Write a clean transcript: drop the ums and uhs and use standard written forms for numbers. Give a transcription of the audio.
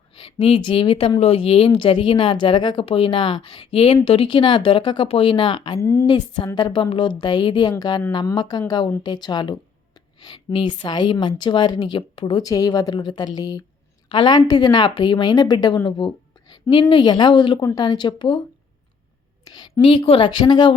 నీ జీవితంలో ఏం జరిగినా జరగకపోయినా, ఏం దొరికినా దొరకకపోయినా అన్ని సందర్భంలో ధైర్యంగా నమ్మకంగా ఉంటే చాలు. నీ సాయి మంచివారిని ఎప్పుడూ చేయి వదలడు తల్లి. అలాంటిది నా ప్రియమైన బిడ్డవు నువ్వు. నిన్ను ఎలా వదులుకుంటాను చెప్పు? నీకు రక్షణగా.